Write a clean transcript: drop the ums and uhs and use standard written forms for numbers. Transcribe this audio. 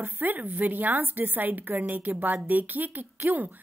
और फिर variance decide करने के बाद देखिए कि क्यों।